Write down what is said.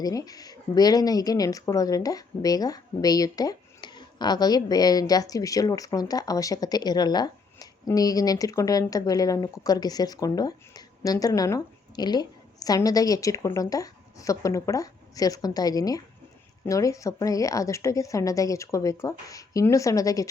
ಇದ್ದೀನಿ. ಬೇಳೆನ ಹೀಗೆ ನೆನೆಸ್ಕೊಳ್ಳೋದ್ರಿಂದ ಬೇಗ ಬೇಯುತ್ತೆ. ಹಾಗಾಗಿ ಜಾಸ್ತಿ ವಿಷಲ್ ಹೊಡ್ಸ್ಕೊಳ್ಳೋಂಥ ಅವಶ್ಯಕತೆ ಇರೋಲ್ಲ. ಈಗ ನೆನೆಸಿಟ್ಕೊಂಡಿರೋಂಥ ಬೇಳೆಗಳನ್ನು ಕುಕ್ಕರ್ಗೆ ಸೇರಿಸ್ಕೊಂಡು ನಂತರ ನಾನು ಇಲ್ಲಿ ಸಣ್ಣದಾಗಿ ಹೆಚ್ಚಿಟ್ಕೊಂಡಂಥ ಸೊಪ್ಪನ್ನು ಕೂಡ ಸೇರಿಸ್ಕೊತಾ ಇದ್ದೀನಿ. ನೋಡಿ, ಸೊಪ್ಪನಿಗೆ ಆದಷ್ಟು ಸಣ್ಣದಾಗಿ ಹೆಚ್ಕೋಬೇಕು. ಇನ್ನೂ ಸಣ್ಣದಾಗಿ.